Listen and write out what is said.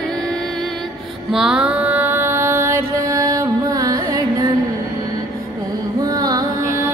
Maramanan Uma.